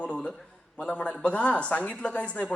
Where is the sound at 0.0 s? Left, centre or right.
Left.